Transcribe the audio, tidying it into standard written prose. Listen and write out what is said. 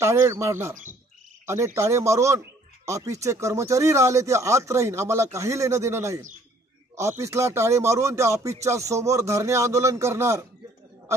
टाळे मारणार आणि टाळे मारून ऑफिसचे कर्मचारी राहिले ते आत राहीन, आम्हाला काही लेणं देणं नाही. ऑफिसला टाळे मारून त्या ऑफिसच्या समोर धरणे आंदोलन करणार.